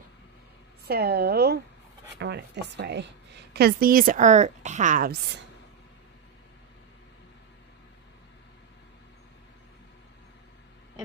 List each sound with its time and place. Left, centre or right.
0.8 s a woman's voice: right